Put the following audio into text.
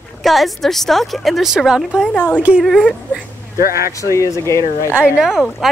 Guys, they're stuck and they're surrounded by an alligator. There actually is a gator right there. I know.